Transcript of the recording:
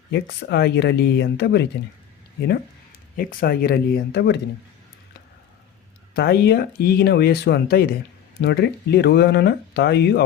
X ಆಗಿರಲಿ ಅಂತ ಬರಿತೀನಿ. ಏನು? ಎಕ್ಸ್ ಆಗಿರಲಿ ಅಂತ ಬರಿತೀನಿ. ತಾಯಿಯ ಈಗಿನ ವಯಸ್ಸು ಅಂತ ಇದೆ ನೋಡ್ರಿ. ಇಲ್ಲಿ ರೋಹನನ ತಾಯಿಯು.